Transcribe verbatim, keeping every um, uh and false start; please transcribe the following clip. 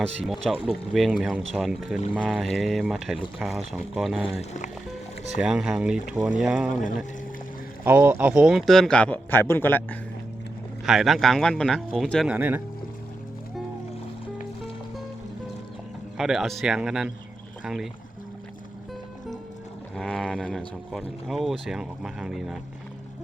สีโมงเจ้าลูกเวงแม่ฮ่องสอนขึ้นมาเฮมาถ่ายลูกค้าเฮาสองก้อนนาย เสียงหางนี้ทวนยาวนั่นแหละ เอาเอาโหงเตือนกับไผ่ปุ่นก็แล้ว ไผ่ตั้งกลางวันปุ่นนะโหงเตือนกันเนี่ยนะ เขาได้เอาเสียงกันนั่นทางนี้ อ่านั่นน่ะสองก้อนเอาเสียงออกมาทางนี้นะ